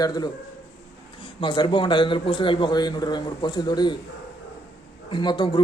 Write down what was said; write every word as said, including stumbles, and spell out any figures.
విద్యార్థులు మాకు సరిపోమంటే ఐదు వందల పోస్టులు కలిపి ఒక వెయ్యి నూట ఇరవై మూడు పోస్టులతోటి మొత్తం గ్రూప్.